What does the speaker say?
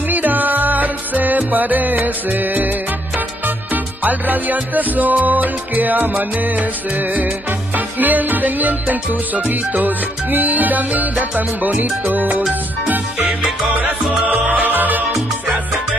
Mirar se parece al radiante sol que amanece. Miente, mienten tus ojitos, mira, mira tan bonitos. Y mi corazón se hace.